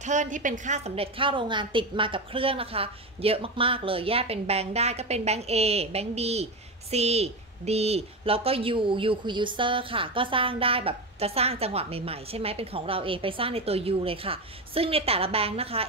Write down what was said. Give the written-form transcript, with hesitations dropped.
ที่เป็นค่าสำเร็จค่าโรงงานติดมากับเครื่องนะคะ เยอะมากๆเลย แยกเป็นแบงค์ได้ก็เป็นแบงค์ A แบงค์ B C D แล้วก็ U U คือ user ค่ะ ก็สร้างได้แบบจะสร้างจังหวะใหม่ๆ ใช่ไหมเป็นของเราเองไปสร้างในตัว U เลยค่ะ ซึ่งในแต่ละแบงค์นะคะ